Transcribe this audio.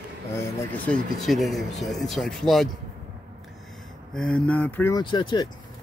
Like I said, you can see that it was an inside flood. And pretty much that's it.